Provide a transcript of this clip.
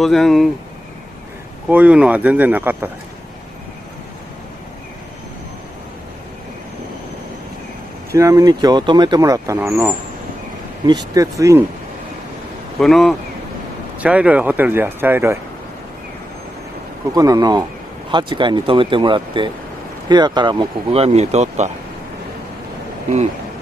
当然こういうのは全然なかったです。ちなみに今日泊めてもらったのは西鉄イン、この茶色いホテルじゃ、茶色いここの8階に泊めてもらって、部屋からもここが見えておった。うん。